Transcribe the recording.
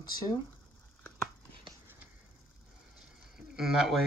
Two. And that way